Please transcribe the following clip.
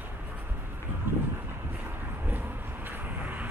(no speech)